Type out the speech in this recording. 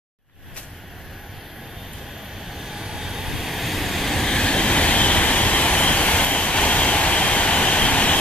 (no speech)